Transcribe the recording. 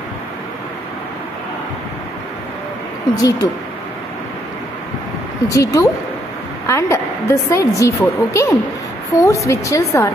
G2, G2 and this side G4. Okay, four switches are.